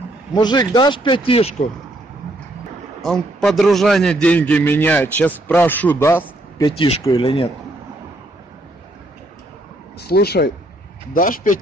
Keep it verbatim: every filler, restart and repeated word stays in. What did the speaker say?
Мужик, дашь пятишку? Он подружание деньги меняет. Сейчас спрошу, даст пятишку или нет. Слушай, дашь пять?